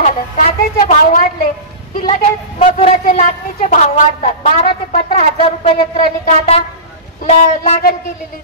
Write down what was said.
झालं. कांद्याचे भाव वाढले की लगेच मजुराचे लागणीचे भाव वाढतात. 12 ते 15 हजार रुपये एकरांनी कांदा लागण केलेली.